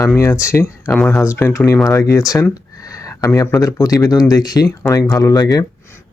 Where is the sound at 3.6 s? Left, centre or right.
Left.